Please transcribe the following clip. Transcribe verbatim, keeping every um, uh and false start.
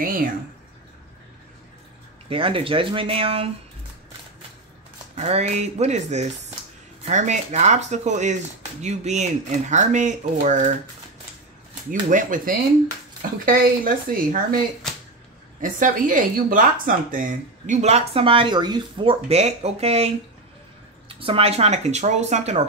Damn. They're under judgment now. All right. What is this? Hermit. The obstacle is you being in hermit or you went within. Okay. Let's see. Hermit. And seven. Yeah, you block something. You block somebody or you fought back. Okay. Somebody trying to control something or